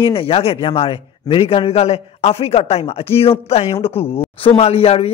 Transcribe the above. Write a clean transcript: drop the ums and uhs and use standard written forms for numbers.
နဲ့ရခဲ့ပြန်ပါတယ်။အမေရိကန်တွေကလည်းအာဖရိကတိုက်မှာအကြီးဆုံးတန်ယုံတစ်ခုကိုဆိုမာလီယာတွေ